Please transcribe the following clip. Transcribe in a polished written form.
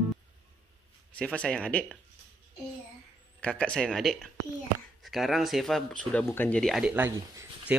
Seva sayang adek? Iya. Kakak sayang adek? Iya. Sekarang Seva sudah bukan jadi adek lagi.